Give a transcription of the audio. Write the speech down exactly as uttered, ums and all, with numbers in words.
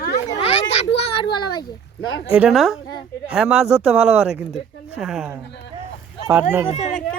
এটা না? হ্যাঁ, মাছ ধরতে ভালো পারে কিন্তু। হ্যাঁ, পার্টনার।